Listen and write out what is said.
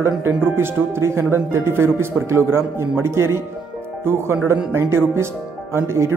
110 rupees to 335 rupees per kilogram. In Madikeri, 290 rupees and 80.